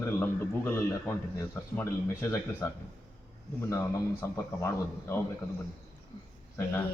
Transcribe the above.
ನಮ್ಮದು ಗೂಗಲಲ್ಲಿ ಅಕೌಂಟ್ ಇದೆ, ನೀವು ಸರ್ಚ್ ಮಾಡಿ ಮೆಸೇಜ್ ಹಾಕಿದ್ರೆ ಸಾಕು, ನಿಮ್ಮನ್ನು ನಮ್ಮನ್ನು ಸಂಪರ್ಕ ಮಾಡ್ಬೋದು. ಯಾವಾಗ ಬೇಕಾದ್ರೂ ಬನ್ನಿ, ಸರಿನಾ?